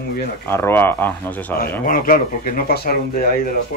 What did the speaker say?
Muy bien aquí. Arroba, ah, no se sabe, ¿no? Bueno, claro, porque no pasaron de ahí de la puerta.